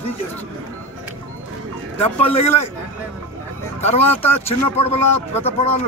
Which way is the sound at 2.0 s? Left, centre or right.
Centre.